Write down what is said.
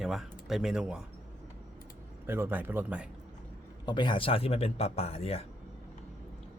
ไหนวะ ไปเมนูเหรอ ไปโหลดใหม่ ไปโหลดใหม่ ลองไปหาฉากที่มันเป็นป่าๆดิอะ